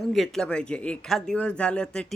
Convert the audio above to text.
घेतलं पाहिजे. एखाद दिवस झालं तर.